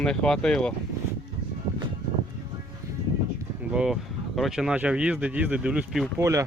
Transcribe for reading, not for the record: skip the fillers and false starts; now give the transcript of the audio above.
Не хватило. Бо, коротше, почав їздити, їздити, дивлюсь, пів поля.